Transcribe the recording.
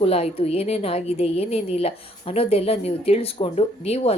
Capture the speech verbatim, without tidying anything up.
ಆಯಿತು, ಏನೇನಾಗಿದೆ, ಏನೇನಿಲ್ಲ ಅನ್ನೋದೆಲ್ಲ ನೀವು ತಿಳಿಸ್ಕೊಂಡು ನೀವು.